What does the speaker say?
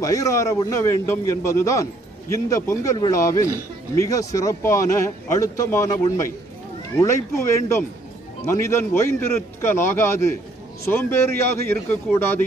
வயிறார உண்ண வேண்டும் என்பதுதான் இந்த பொங்கல் விழாவின் மிக சிறப்பான அழுத்தமான உண்மை. உழைப்பு வேண்டும், மனிதன் ஓய்ந்திருக்கலாகாது, சோம்பேறியாக இருக்கக்கூடாது.